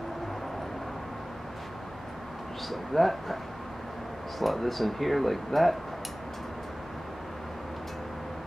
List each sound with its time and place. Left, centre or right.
2.7 s speech: centre
4.4 s speech: centre